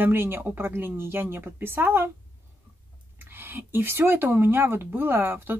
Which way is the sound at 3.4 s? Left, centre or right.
Right.